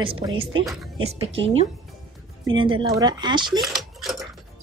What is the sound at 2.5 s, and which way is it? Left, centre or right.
Speech, centre.